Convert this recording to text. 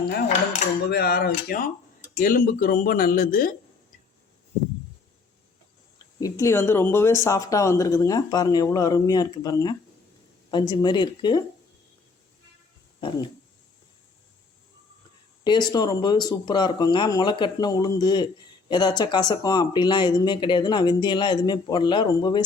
உடம்புக்கு ரொம்பவே ஆரோக்கியம், எலும்புக்கு ரொம்ப நல்லது. இட்லி வந்து ரொம்பவே சாஃப்டாக வந்திருக்குதுங்க. பாருங்கள் எவ்வளோ அருமையாக இருக்குது பாருங்கள், பஞ்சு மாதிரி இருக்குது பாருங்கள். டேஸ்ட்டும் ரொம்பவே சூப்பராக இருக்குங்க. முளைக்கட்டின உளுந்து ஏதாச்சும் கசக்கும் அப்படிலாம் எதுவுமே கிடையாது. நான் வெந்தயம்லாம் எதுவுமே போடல. ரொம்பவே.